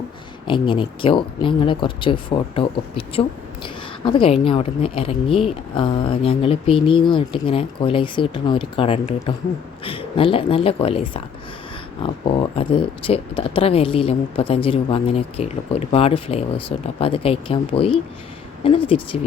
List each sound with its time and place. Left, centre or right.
0.4 s speech: centre
12.5 s speech: left